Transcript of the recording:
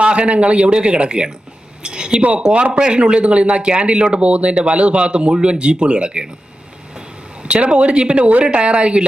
വാഹനങ്ങൾ എവിടെയൊക്കെ കിടക്കുകയാണ്. ഇപ്പോൾ കോർപ്പറേഷനുള്ളിൽ നിങ്ങൾ ഇന്ന് ആ ക്യാൻറ്റീനിലോട്ട് പോകുന്നതിന്റെ വലതു ഭാഗത്ത് മുഴുവൻ ജീപ്പുകൾ കിടക്കുകയാണ്. ചിലപ്പോൾ ഒരു ജീപ്പിന്റെ ഒരു ടയറായിരിക്കും.